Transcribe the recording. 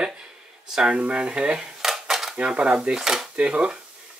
Sandman है, यहाँ पर आप देख सकते हो।